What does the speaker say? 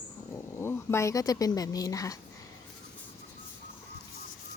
โอ้ใบก็จะเป็นแบบนี้นะคะ